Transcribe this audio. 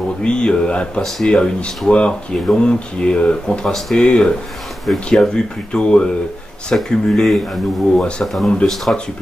Aujourd'hui, un passé à une histoire qui est longue, qui est contrastée, qui a vu plutôt s'accumuler à nouveau un certain nombre de strates supplémentaires.